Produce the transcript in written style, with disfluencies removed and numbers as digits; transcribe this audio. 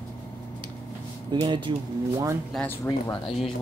We're gonna do one last rerun as usual.